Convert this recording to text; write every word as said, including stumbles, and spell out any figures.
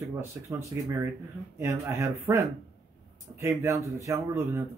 Took about six months to get married, Mm-hmm. and I had a friend who came down to the town we were living in at the